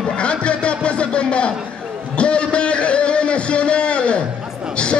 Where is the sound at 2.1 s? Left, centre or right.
Left.